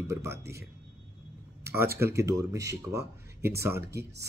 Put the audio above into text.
बर्बादी है। आजकल के दौर में शिकवा इंसान की।